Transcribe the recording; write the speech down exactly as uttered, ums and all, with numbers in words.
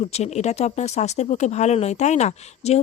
ছুটছেন, এটা তো আপনার স্বাস্থ্যের পক্ষে ভালো নয়, তাই না? যেহেতু।